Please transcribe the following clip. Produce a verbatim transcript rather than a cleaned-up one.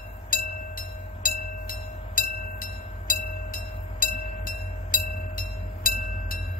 (no speech)